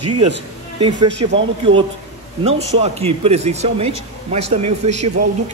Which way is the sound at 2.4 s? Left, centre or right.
Centre.